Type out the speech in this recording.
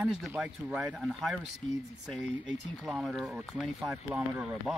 Manage the bike to ride on higher speeds, say 18 kilometer or 25 kilometer or above.